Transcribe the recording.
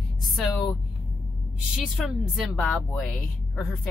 So she's from Zimbabwe, or her